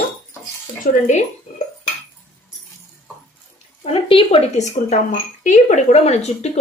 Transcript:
చూడండి, మనం టీ పొడి తీసుకుంటామమ్మా. టీ పొడి కూడా మన జుట్టుకు.